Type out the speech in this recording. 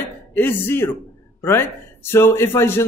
Is 0, right? So if I